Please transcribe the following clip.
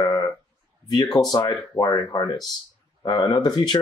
Vehicle side wiring harness. Another feature